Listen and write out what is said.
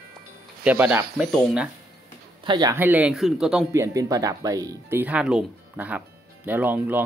แต่ประดับไม่ตรงนะ ถ้าอยากให้แรงขึ้นก็ต้องเปลี่ยนเป็นประดับไปตีธาตุลมนะครับเดี๋ยวลอง